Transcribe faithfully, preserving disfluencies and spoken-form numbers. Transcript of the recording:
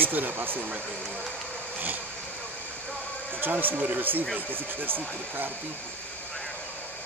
Stood up. I see him right there. Yeah. I'm trying to see where the receiver is. He can't see through the crowd of people.